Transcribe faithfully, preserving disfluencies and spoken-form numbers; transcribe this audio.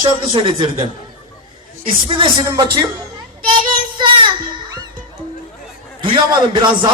Şarkı söyletirdim. İsmi ne senin bakayım? Derin Su. Duyamadım, biraz daha.